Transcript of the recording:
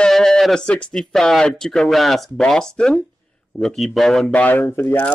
Out of 65, Tuukka Rask, Boston. Rookie Bowen Byram for the